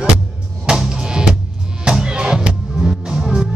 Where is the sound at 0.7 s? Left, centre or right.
Centre.